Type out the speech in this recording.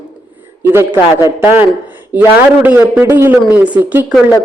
இதற்காகத்தான் யாருடைய பிடியிலும் நீ சிக்கிக்கொள்ள